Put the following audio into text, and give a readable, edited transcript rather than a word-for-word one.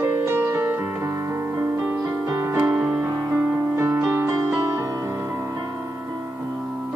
(no speech)